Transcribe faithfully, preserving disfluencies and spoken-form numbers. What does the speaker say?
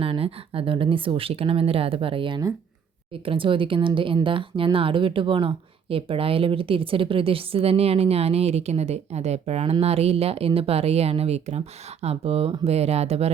ആണ്, അതുകൊണ്ട് നീ സൂക്ഷിക്കണമെന്ന് രാധ പറയുകയാണ്. വിക്രം ചോദിക്കുന്നുണ്ട്, എന്താ ഞാൻ നാട് വിട്ടു പോകണോ? എപ്പോഴായാലും ഒരു തിരിച്ചടി പ്രതീക്ഷിച്ച് തന്നെയാണ് ഞാൻ ഇരിക്കുന്നത്, അത് എപ്പോഴാണെന്ന് അറിയില്ല എന്ന് പറയുകയാണ് വിക്രം. അപ്പോൾ രാധ.